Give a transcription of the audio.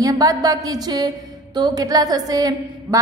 અહીંયા બાદબાકી છે, તો કેટલા થશે?